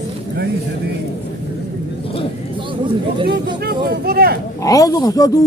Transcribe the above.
Azo khasü tu.